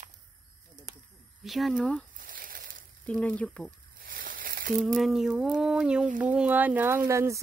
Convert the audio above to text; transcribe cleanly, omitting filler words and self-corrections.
Ayan, no. Tingnan niyo po. Tingnan niyo yung bunga ng lansones.